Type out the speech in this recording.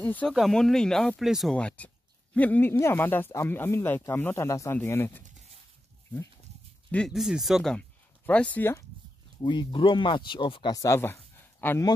Is sorghum only in our place or what? Me, I mean, like, I'm not understanding anything. This is sorghum. For us here, we grow much of cassava, and most.